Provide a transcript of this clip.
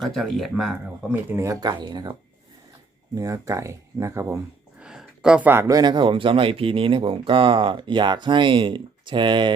ก็จะละเอียดมากครับเพราะมีแต่เนื้อไก่นะครับ เนื้อไก่นะครับผม ก็ฝากด้วยนะครับผมสำหรับ EP นี้นะผมก็อยากให้แชร์